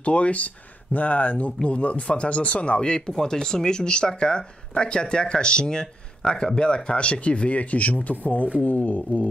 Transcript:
Editoras no Fantástico Nacional. E aí, por conta disso mesmo, destacar aqui até a caixinha, a bela caixa que veio aqui junto com o